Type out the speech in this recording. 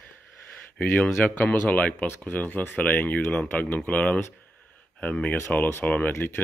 Videomiz yoqqan bo'lsa, like bosib qo'ysangizlar, sizlarga yangi videolarni taqdim qilaramiz. Hammaga sog'lik, salomatlik.